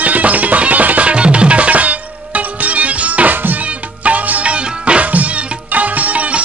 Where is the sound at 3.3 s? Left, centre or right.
Right.